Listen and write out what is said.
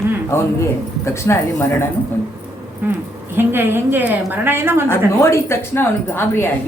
ಅವನಿಗೆ ತಕ್ಷಣ ಅಲ್ಲಿ ಮರಣನೂ ಹೊಂದ. ಹೆಂಗೆ ಹೆಂಗೆ ಮರಣ ಏನೋ ಹೊಂದುತ್ತಾನೆ. ಅದು ನೋಡಿದ ತಕ್ಷಣ ಅವನಿಗೆ ಗಾಬರಿಯಾಗಿ.